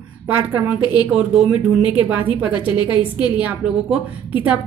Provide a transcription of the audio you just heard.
पाठ क्रमांक 1 और 2 में ढूंढने के बाद ही पता चलेगा। इसके लिए आप लोगों को किताब।